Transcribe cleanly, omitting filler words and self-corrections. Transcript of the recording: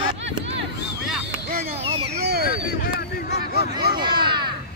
Buena, vamos, River. Vamos, vamos.